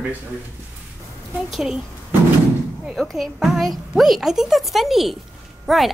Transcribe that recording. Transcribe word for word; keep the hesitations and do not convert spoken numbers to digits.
Hi, kitty. All right, okay, bye. Wait, I think that's Fendi. Ryan,